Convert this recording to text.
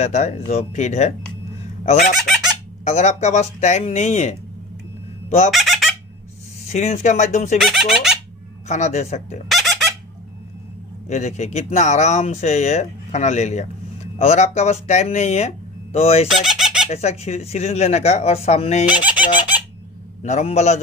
रहता है जो फीड है। अगर आपका पास टाइम नहीं है तो आप सिरिंज के माध्यम से भी इसको खाना दे सकते हो। ये देखिए कितना आराम से ये खाना ले लिया। अगर आपका पास टाइम नहीं है तो ऐसा सिरिंज लेने का और सामने ये पूरा नरम वाला।